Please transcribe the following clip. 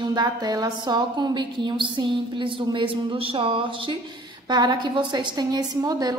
Da tela só com um biquinho simples, do mesmo do short, para que vocês tenham esse modelo.